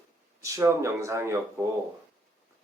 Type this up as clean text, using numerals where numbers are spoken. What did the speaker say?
시험 영상이었고.